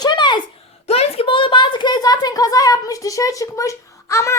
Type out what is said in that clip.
Geçemez. Gördüğünüz gibi orada bazı kere zaten kaza yapmış, dışarı çıkmış. Ama